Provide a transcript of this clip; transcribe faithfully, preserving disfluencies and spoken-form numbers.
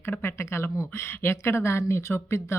ఎక్కడ పెట్టగలము, ఎక్కడ దాన్ని చొప్పిద్దాం.